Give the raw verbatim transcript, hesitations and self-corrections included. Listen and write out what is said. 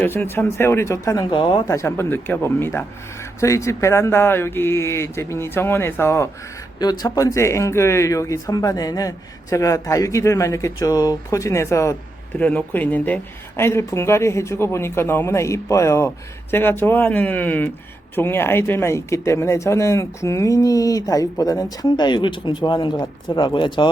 요즘 참 세월이 좋다는 거 다시 한번 느껴봅니다. 저희 집 베란다 여기 이제 미니 정원에서 요 첫 번째 앵글 여기 선반에는 제가 다육이들만 이렇게 쭉 포진해서 들여놓고 있는데 아이들 분갈이 해주고 보니까 너무나 이뻐요. 제가 좋아하는 종류의 아이들만 있기 때문에 저는 국민이 다육보다는 창다육을 조금 좋아하는 것 같더라고요. 저.